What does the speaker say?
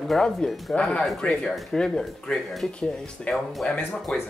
Graveyard. Ah, graveyard. Graveyard. Graveyard. O que que é isso daí? É a mesma coisa.